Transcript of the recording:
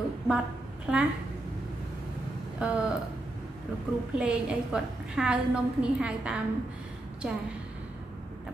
បទខ្លះ អឺលោកគ្រូភ្លេងអីគាត់ហៅនំគ្នាហៅតាមចា។